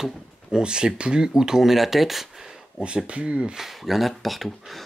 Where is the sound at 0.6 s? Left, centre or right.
Centre.